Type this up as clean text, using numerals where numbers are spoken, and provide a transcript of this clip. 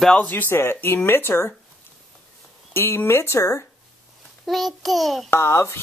Bells, you say it. Emitter. Emitter. Emitter. Of.